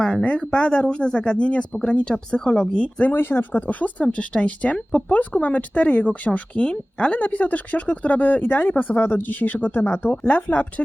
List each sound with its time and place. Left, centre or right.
0.3 s speech: left
3.1 s speech: left
3.7 s speech: left
7.2 s speech: left